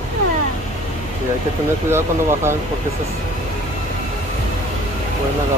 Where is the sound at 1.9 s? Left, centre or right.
Centre.